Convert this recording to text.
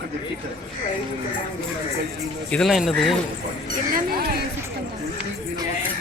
இதெல்லாம் என்னது? எல்லாமே சிற்பம் தான்.